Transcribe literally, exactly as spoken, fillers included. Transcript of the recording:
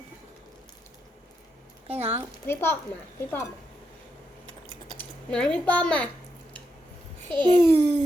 พี่น้อง พี่ป้อมมาพี่ป้อมมา มาพี่ป้อมมา พี่เอ๋